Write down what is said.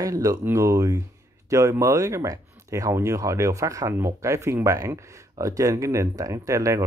Lượng người chơi mới các bạn, thì hầu như họ đều phát hành một cái phiên bản ở trên cái nền tảng Telegram.